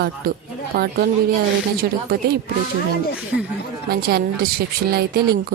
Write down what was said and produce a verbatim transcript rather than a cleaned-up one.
Part two part one video ఎవరైనా చూడకపోతే ఇప్పుడే చూడండి. మన ఛానల్ డిస్క్రిప్షన్లో అయితే లింక్.